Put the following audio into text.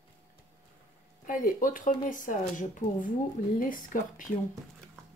Allez, autre message pour vous, les scorpions.